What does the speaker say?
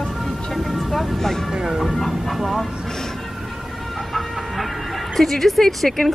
Chicken stuff, like the claws. Did you just say chicken?